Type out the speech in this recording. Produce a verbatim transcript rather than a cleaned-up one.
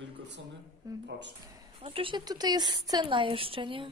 Wilgocony? Patrz. Oczywiście tutaj jest scena jeszcze, nie?